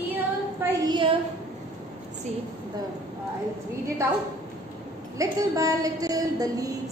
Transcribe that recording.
Year by year, see, I'll read it out. Little by little, the leaves.